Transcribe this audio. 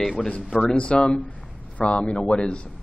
What is burdensome from what is